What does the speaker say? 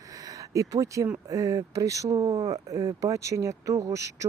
І потім прийшло бачення того, що